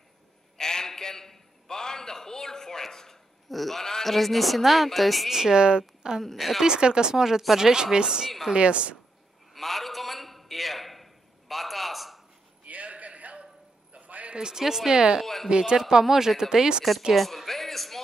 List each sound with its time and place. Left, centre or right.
0.6 s a sound: centre
3.4 s speech: centre
5.3 s speech: centre
5.6 s a woman's voice: right
6.3 s speech: centre
6.6 s speech: centre
8.5 s a woman's voice: right
9.5 s a sound: centre
12.6 s a sound: right
14.4 s a woman's voice: centre
17.1 s music: centre